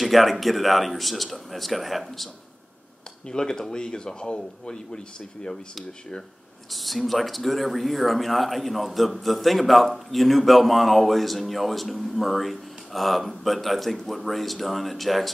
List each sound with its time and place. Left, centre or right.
0.0 s speech: centre
3.3 s speech: centre
6.7 s speech: centre